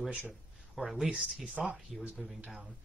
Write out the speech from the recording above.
Tuition, or at least he thought he was moving down.